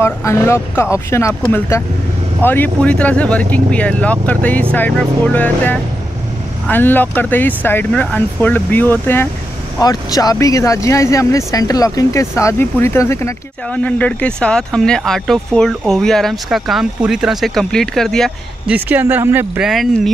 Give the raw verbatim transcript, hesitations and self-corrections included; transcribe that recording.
और अनलॉक का ऑप्शन आपको मिलता है और ये पूरी तरह से वर्किंग भी है। लॉक करते ही साइड में फोल्ड हो जाते हैं, अनलॉक करते ही साइड में अनफोल्ड भी होते हैं और चाबी के साथ, जी हाँ, इसे हमने सेंटर लॉकिंग के साथ भी पूरी तरह से कनेक्ट किया। सेवन हंड्रेड के साथ हमने auto fold O V R Ms का काम पूरी तरह से कंप्लीट कर दिया, जिसके अंदर हमने ब्रांड न्यू।